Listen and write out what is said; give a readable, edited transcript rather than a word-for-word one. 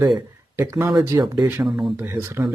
Technology updation ಅನ್ನುವಂಥ ಹೆಸರಿನಲ್ಲಿ.